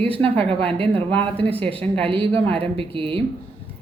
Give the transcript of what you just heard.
ശ്രീകൃഷ്ണ ഭഗവാന്റെ നിർവ്വാണത്തിനു ശേഷം കലിയുഗം ആരംഭിക്കുകയും.